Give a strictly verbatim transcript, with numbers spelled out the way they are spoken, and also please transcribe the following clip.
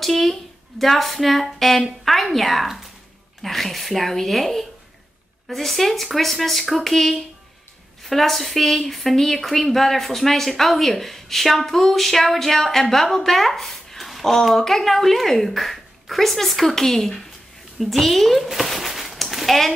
Daphne en Anja. Nou, geen flauw idee. Wat is dit? Christmas cookie. Philosophy, vanille cream butter. Volgens mij is dit... Oh, hier. Shampoo, shower gel en bubble bath. Oh, kijk nou hoe leuk. Christmas cookie. Die. En